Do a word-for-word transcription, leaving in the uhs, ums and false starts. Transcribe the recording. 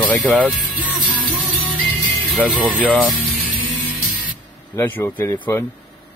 Réglage. Là, je reviens. Là, je vais au téléphone.